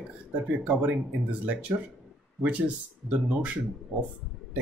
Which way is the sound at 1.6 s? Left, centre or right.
Right.